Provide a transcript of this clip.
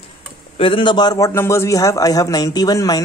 Within the bar, what numbers we have? I have 91 minus